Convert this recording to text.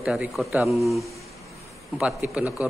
Dari Kodam 4 Diponegoro.